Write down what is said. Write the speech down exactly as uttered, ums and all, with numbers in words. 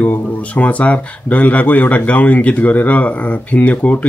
यो समाचार डडेलधुराको एउटा गाउँ इङ्गित गरेर फिन्नेकोट।